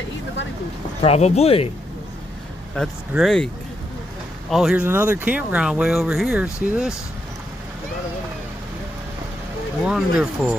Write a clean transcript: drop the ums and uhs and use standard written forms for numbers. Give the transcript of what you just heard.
Probably. That's great. Oh, here's another campground way over here. See this? Wonderful.